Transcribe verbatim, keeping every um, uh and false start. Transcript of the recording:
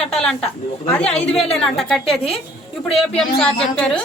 కట్టాలంట. అది ఐదు వేలేనంట కట్టేది. ఇప్పుడు ఏపీఎం సార్ చెప్పారు.